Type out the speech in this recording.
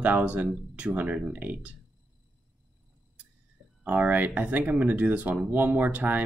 1,208. All right, I think I'm going to do this one one more time.